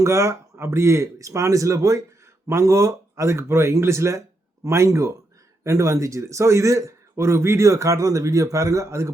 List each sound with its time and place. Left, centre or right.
0.0 s a man's voice: right